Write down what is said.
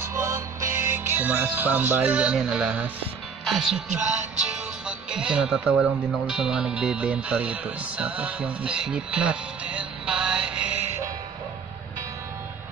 Tumaas pa ang value, ano yan, alahas. Kasi natatawa lang din ako sa mga nagbebenta rito. Tapos yung Slipknot.